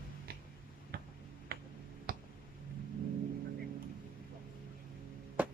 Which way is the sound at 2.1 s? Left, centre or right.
Right.